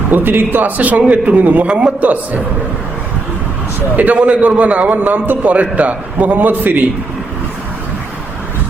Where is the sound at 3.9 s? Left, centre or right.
Right.